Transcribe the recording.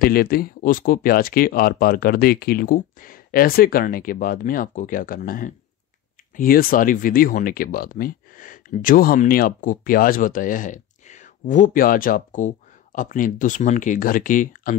लेते उसको प्याज के आर पार कर दे कील को। ऐसे करने के बाद में आपको क्या करना है, ये सारी विधि होने के बाद में जो हमने आपको प्याज बताया है वो प्याज आपको अपने दुश्मन के घर के अंदर।